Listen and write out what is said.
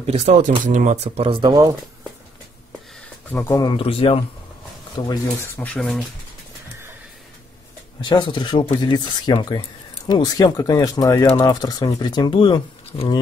Перестал этим заниматься, пораздавал знакомым, друзьям, кто возился с машинами. А сейчас вот решил поделиться схемкой. Ну, схемка, конечно, я на авторство не претендую. Не